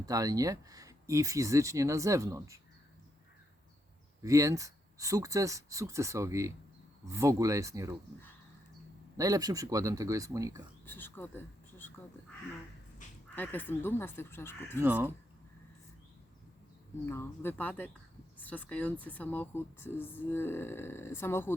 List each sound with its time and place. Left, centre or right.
0.0 s speech: centre
4.2 s speech: centre
9.1 s speech: centre
10.8 s speech: centre
13.3 s speech: centre
14.8 s speech: centre
17.1 s speech: centre